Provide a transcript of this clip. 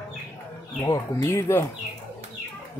Boa comida.